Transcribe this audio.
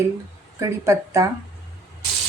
कढीपत्ता.